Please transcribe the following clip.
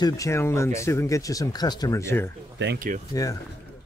YouTube channel and see if we can get you some customers here. Thank you. Yeah.